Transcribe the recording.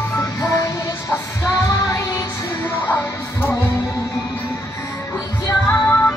Page, a story to unfold. We young.